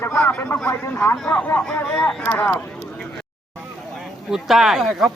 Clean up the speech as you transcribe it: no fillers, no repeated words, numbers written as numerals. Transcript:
จากว่าเป็นบั้งไฟดึงหางวะวะแวะแวะนะครับ อุใต้ ให้เขา